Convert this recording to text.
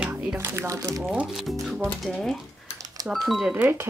자, 이렇게 놔두고 두 번째 라푼젤을.